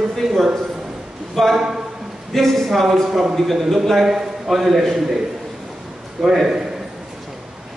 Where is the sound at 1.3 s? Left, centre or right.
Centre.